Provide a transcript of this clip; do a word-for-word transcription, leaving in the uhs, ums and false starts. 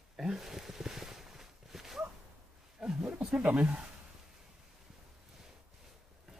Ja. Ja, nå er det på skuldra mi.